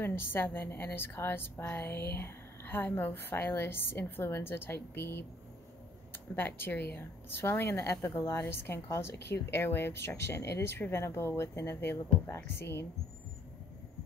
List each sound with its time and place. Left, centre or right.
0.0 s a woman's voice: left